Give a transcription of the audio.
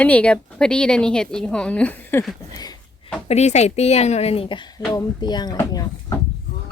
อันนี้ก็พอดีเลยนี่เฮ็ดอีกห้องหนึง พอดีใส่เตียงเนาะอันนี้ก็ล้มเตียงอะไรพี่น้อง